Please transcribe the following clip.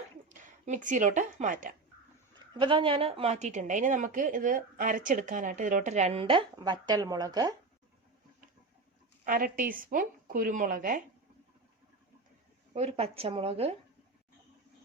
മിക്സിയിലോട്ട് മാറ്റാം. അപ്പോൾ ഇതാ ഞാൻ മാറ്റിയിട്ടുണ്ട്. ഇനി നമുക്ക് ഇത് അരച്ചെടുക്കാനായിട്ട് ഇതിലോട്ട് 2 വറ്റൽ മുളക്, അര ടീസ്പൂൺ കുരുമുളക്, ഒരു പച്ചമുളക്.